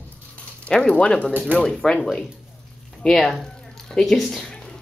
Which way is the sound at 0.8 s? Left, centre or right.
Centre.